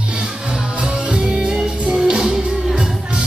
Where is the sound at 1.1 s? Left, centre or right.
Centre.